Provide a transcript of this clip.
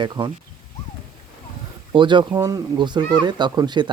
এখন। ও যখন গোসল করে তখন সে।